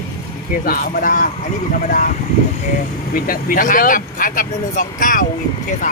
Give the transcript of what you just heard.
K3 ธรรมดา อันนี้บิดธรรมดา โอเค บิดทั้งเดิม ขากลับ1129 K3